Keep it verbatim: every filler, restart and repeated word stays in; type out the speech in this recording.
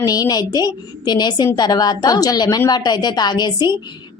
నేనైతే తినేసిన తర్వాత కొంచెం లెమన్ వాటర్ అయితే తాగేసి.